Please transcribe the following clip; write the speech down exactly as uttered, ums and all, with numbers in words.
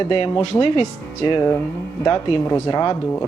Дає можливість, ну, дати їм розраду.